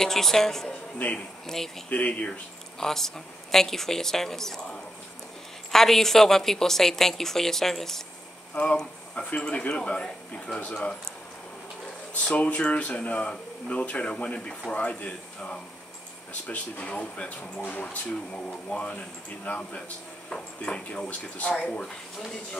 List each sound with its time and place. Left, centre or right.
0.0 s speech: centre
0.9 s speech: left
2.8 s speech: centre
8.7 s speech: left
12.1 s speech: left